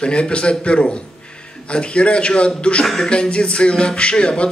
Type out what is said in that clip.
Не описать пером. Отхерачу от души до кондиции лапши, а потом.